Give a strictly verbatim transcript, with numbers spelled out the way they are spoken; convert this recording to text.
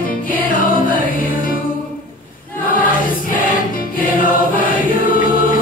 Get over you. No, I just can't get over you.